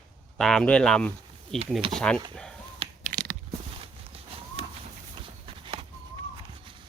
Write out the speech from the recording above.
ตามด้วยลำอีกหนึ่งชั้น